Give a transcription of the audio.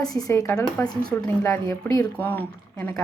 பாசி கடல் பாசின்னு சொல்கிறீங்களா, அது எப்படி இருக்கும்? எனக்கு.